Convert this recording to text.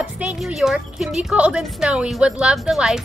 Upstate New York can be cold and snowy. Would love the lights.